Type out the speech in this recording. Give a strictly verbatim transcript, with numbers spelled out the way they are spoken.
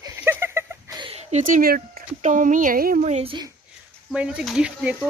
यो चाहिँ मेरो टमी है, मैले चाहिँ मैले चाहिँ गिफ्ट दिएको।